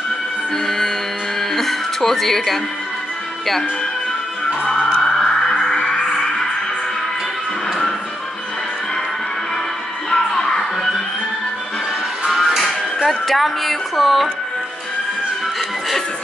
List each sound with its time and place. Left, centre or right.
0.7 s music: centre
5.0 s music: centre
5.8 s music: left
10.0 s music: centre
12.3 s music: centre
13.1 s speech: centre